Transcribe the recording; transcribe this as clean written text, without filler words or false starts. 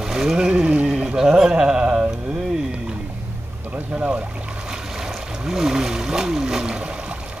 Uy, hola, uy. Lo puedo llevar ahora. Uy, uy.